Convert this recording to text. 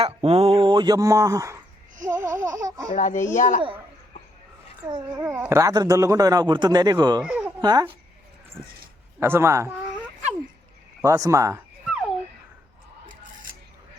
ఓ యమ్మా. ఇక్కడ అది వెయ్యాల. రాత్రి దొల్లుకుంటూ పోయినావు, గుర్తుందే నీకు? ఆ? అసమా, ఓ అసమా.